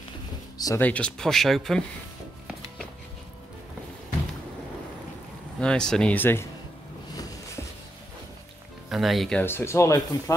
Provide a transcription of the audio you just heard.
So they just push open. Nice and easy. And there you go. So it's all open plan.